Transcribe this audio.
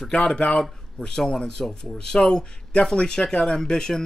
Forgot about, or so on and so forth. So definitely check out MBition.